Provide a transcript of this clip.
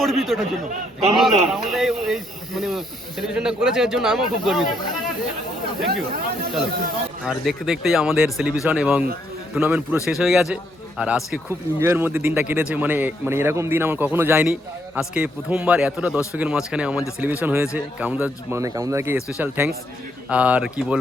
গর্বিত এটার জন্য। এই মানে সেলিব্রেশনটা করেছে, এর জন্য আমিও খুব গর্বিত। Thank you. চলো, আর দেখতে দেখতেই আমাদের সেলিব্রেশন এবং টুর্নামেন্ট পুরো শেষ হয়ে গেছে। আর আজকে খুব এনজয়ের মধ্যে দিনটা কেটেছে, মানে মানে এরকম দিন আমার কখনো যায়নি। আজকে প্রথমবার এতটা দর্শকের মাঝখানে আমার যে সেলিব্রেশন হয়েছে, কামদার মানে কামদারকে স্পেশাল thanks. আর কি বলবো।